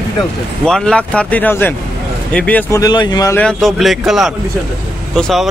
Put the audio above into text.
1,30,000। ABS model হয় Himalayan, তো black colour. তো চাব।